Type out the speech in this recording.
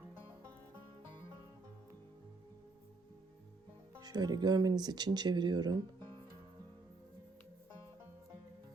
Şöyle görmeniz için çeviriyorum.